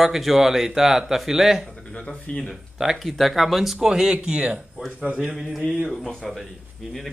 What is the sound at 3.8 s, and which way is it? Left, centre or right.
Speech, centre.